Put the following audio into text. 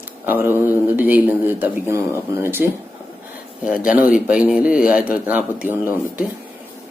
அவர் வந்துட்டு ஜெயிலேருந்து தப்பிக்கணும் அப்படின்னு நினச்சி ஜனவரி 17, 1941 வந்துட்டு.